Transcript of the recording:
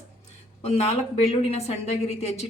ಒಂದು 4 ಬೆಳ್ಳುಳ್ಳಿನ ಸಣ್ಣದಾಗಿ ರೀತಿ ಹೆಚ್ಚಿ.